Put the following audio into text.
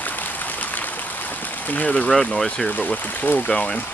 You can hear the road noise here, but with the pool going,